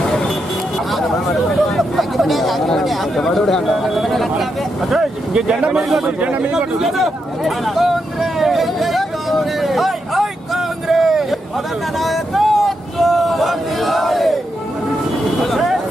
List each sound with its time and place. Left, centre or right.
0.9 s a sound: centre
5.3 s speech: centre
5.8 s a man's voice: centre
6.2 s speech: right
6.5 s a sound: centre
12.0 s vehicle: centre